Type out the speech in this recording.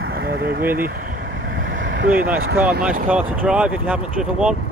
And they're a really, really nice car to drive if you haven't driven one.